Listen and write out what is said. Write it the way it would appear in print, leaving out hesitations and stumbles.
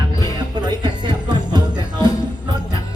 แอบก็เลยแอบแซบนอนเฝ้าแต่เขานอนจัง